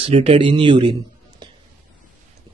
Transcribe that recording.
Excreted in urine.